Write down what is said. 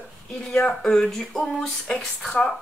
Il y a du houmous extra.